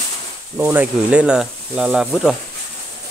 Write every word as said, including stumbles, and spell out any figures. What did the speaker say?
Lô này gửi lên là là là vứt rồi.